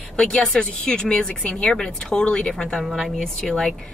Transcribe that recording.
Like, yes, there's a huge music scene here, but it's totally different than what I'm used to. Like,